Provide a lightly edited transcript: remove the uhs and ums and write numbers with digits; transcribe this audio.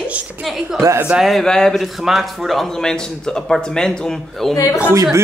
Nee, ik wil ook Wij hebben dit gemaakt voor de andere mensen in het appartement om Nee, we gaan goede